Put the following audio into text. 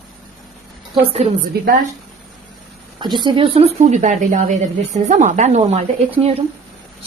Toz kırmızı biber. Acı seviyorsanız pul biber de ilave edebilirsiniz ama ben normalde etmiyorum.